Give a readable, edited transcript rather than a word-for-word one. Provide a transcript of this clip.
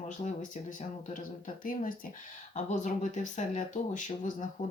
Можливості досягнути результативності або зробити все для того, щоб ви знаходилися.